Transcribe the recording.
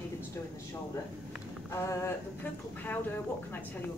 Needed to do in the shoulder. The purple powder, what can I tell you?